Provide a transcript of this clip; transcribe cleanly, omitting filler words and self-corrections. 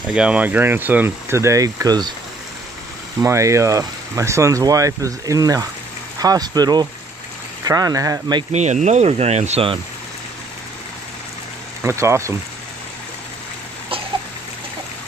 I got my grandson today because my son's wife is in the hospital trying to make me another grandson. That's awesome.